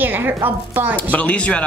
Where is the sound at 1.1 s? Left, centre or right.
Centre.